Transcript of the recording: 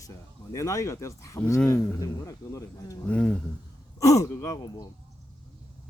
뭐 내 나이가 돼서 다 무시해. 뭐라 그 노래 많이 좋아해. 그거하고 뭐.